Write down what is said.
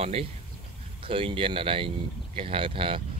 នេះឃើញមានអីគេហៅថា។